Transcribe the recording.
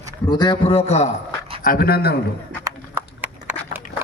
హృదయపూర్వక అభినందనలు.